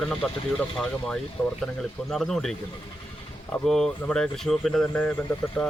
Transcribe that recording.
പദ്ധതിയുടെ ഭാഗമായി പ്രവർത്തനങ്ങൾ ഇപ്പോൾ നടന്നുകൊണ്ടിരിക്കുന്നത്. അപ്പോൾ നമ്മുടെ കൃഷി വകുപ്പിന്റെ തന്നെ ബന്ധപ്പെട്ട